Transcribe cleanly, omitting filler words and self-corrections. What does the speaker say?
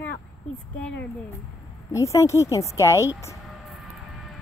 Out, he's skater dude. You think he can skate?